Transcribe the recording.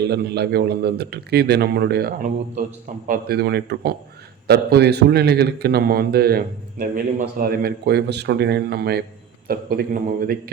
நல்லாவே வளர்ந்து வந்துட்டுருக்கு. இது நம்மளுடைய அனுபவத்தை வச்சு தான் பார்த்து இது பண்ணிகிட்ருக்கோம். தற்போதைய சூழ்நிலைகளுக்கு நம்ம வந்து இந்த வெளி மசாலா அதேமாதிரி கோயபஸ் 29 நம்ம தற்போதைக்கு நம்ம விதைக்க.